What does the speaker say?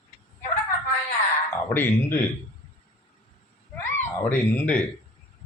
അവിടെ ഉണ്ട്, അവിടെ ഉണ്ട്.